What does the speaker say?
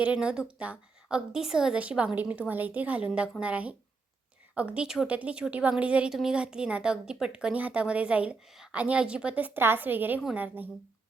न दुखता अगदी सहज अशी बांगडी मी तुम्हाला इथे घालून दाखवणार आहे. अगदी छोट्यातली छोटी बांगडी जरी तुम्ही घातली ना तर अगदी पटकनी हातामध्ये जाईल आणि अजिबातच त्रास वगैरे होणार नाही.